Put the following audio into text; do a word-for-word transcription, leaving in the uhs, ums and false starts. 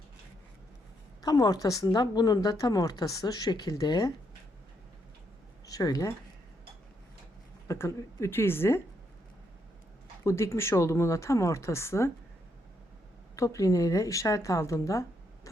Tam ortasında, bunun da tam ortası şu şekilde. Şöyle. Bakın ütü izi. Bu dikmiş olduğumun da tam ortası. Top iğne ile işaret aldığımda.